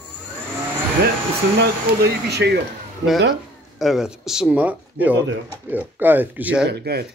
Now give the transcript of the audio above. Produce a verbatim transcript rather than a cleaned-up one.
Ve ısınma olayı bir şey yok. Bunda evet, ısınma yok. Da yok. Yok. Gayet güzel. Güzel, gayet.